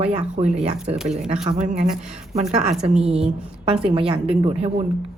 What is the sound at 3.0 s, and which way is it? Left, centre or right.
A woman's voice, right.